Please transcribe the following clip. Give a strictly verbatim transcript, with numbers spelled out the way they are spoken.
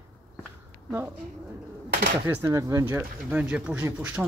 No, ciekaw jestem, jak będzie, będzie później puszczony.